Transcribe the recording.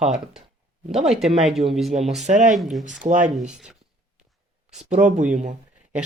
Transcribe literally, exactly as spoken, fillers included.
Hard. Давайте medium візьмемо, середню складність. Спробуємо.